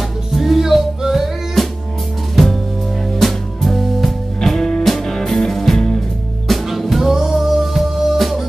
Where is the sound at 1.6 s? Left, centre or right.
Centre.